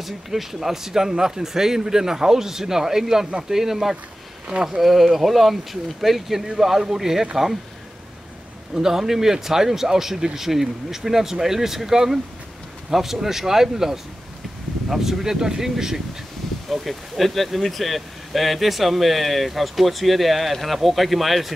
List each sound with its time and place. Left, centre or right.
0.0 s speech: centre
8.7 s speech: centre
16.6 s speech: centre